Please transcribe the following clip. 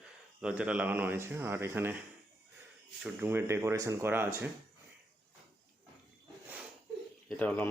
দরজাটা লাগানো হয়েছে। আর এখানে কিছু রুমের ডেকোরেশন করা আছে। এটা হলো।